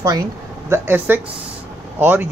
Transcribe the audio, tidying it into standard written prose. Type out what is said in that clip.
Find the SX or